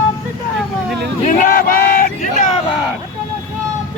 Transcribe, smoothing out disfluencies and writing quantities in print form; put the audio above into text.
जिंदाबाद, जिंदाबाद।